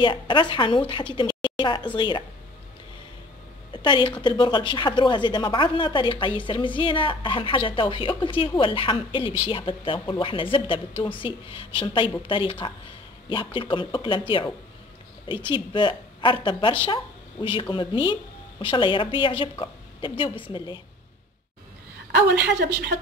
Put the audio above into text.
راس حانوت حطيت مغرفه صغيرة. طريقة البرغل باش نحضروها زاده مع بعضنا، طريقة ياسر مزيانة. أهم حاجة تو في أكلتي هو اللحم اللي باش يهبط، نقولوا احنا زبدة بالتونسي، باش نطيبه بطريقة يهبط لكم الأكلة نتاعو يطيب أرطب برشا ويجيكم بنين، وإن شاء الله يا ربي يعجبكم. نبداو بسم الله. أول حاجة باش نحط.